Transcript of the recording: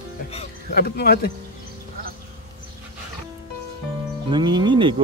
Abot mo, ate. Nanginginig.